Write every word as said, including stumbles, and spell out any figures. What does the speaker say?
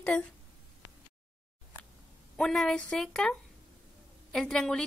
Una vez seca, el triangulito.